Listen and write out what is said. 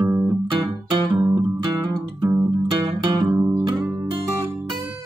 (no speech)